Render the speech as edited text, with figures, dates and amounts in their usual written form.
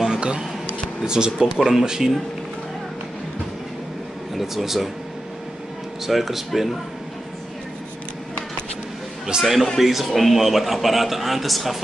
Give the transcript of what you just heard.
Maken. Dit is onze popcornmachine. En dat is onze suikerspin. We zijn nog bezig om wat apparaten aan te schaffen.